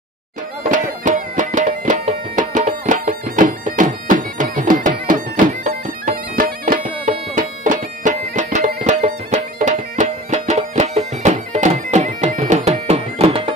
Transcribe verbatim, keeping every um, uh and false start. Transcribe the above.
(no speech)